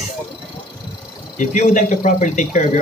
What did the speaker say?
If you would like to properly take care of your